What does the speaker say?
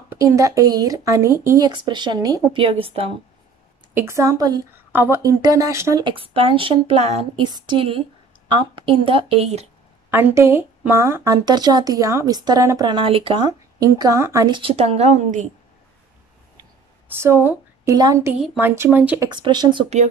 In the air అని ఈ ఎక్స్ప్రెషన్ని ఉపయోగిస్తాం. Example, our international expansion plan is still up in the air. అంటే మా అంతర్జాతీయ విస్తరణ ప్రణాళిక ఇంకా అనిశ్చితంగా ఉంది. సో ఇలాంటి మంచి మంచి ఎక్స్ప్రెషన్స్ ఉపయోగించి.